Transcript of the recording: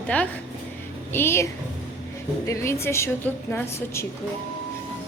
Дах. І дивіться, що тут нас очікує.